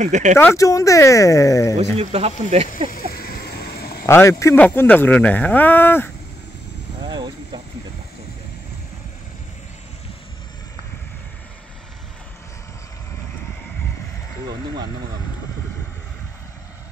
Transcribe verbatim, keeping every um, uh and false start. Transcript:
딱 좋은데. 오십육 도 하프인데. 아, 핀 바꾼다 그러네. 아, 아, 오십육 도 하프인데 딱 좋은데. 저거 안 넘어 안 넘어가면 퍼터도 좋은데.